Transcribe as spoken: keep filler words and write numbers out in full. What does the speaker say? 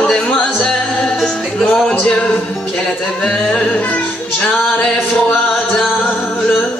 Demoiselle, mon Dieu, qu'elle était belle, j'en ai froid dans le